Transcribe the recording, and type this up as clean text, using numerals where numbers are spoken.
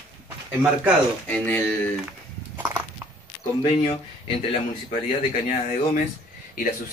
Enmarcado en el convenio entre la Municipalidad de Cañada de Gómez y la